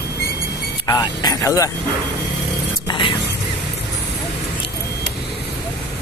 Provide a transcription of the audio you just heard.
Rồi, thử coi.